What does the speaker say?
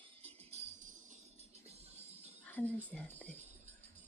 하늘새한테.